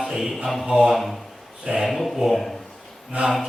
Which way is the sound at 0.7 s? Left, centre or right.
Centre.